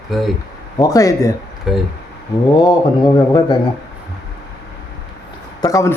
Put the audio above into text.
เคย อ๋อเคยเห็นติ เคย โอ้ คนว่าแบบบ่เคยไปนะ แต่เขาเป็น